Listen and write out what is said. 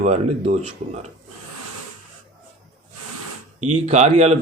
వారిని దోచుకున్నారు. ఈ కార్యాల.